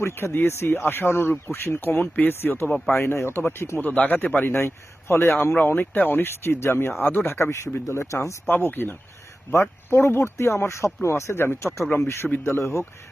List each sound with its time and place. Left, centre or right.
0.0 s speech: left
2.6 s speech: centre
3.0 s speech: left
3.8 s speech: left
4.4 s speech: left
5.5 s speech: left
8.4 s speech: left
9.5 s speech: left